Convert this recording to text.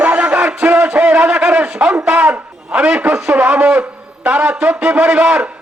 রাজাকার ছিল, সেই রাজাকারের সন্তান আমির খসরু মাহমুদ, তারা 14 পরিবার।